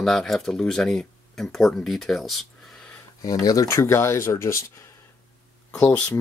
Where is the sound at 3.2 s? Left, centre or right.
Left.